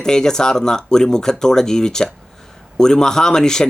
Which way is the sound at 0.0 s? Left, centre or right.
Centre.